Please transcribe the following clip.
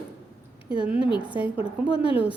ഇതൊന്ന് മിക്സാക്കി കൊടുക്കുമ്പോൾ ഒന്ന് ലൂസ്.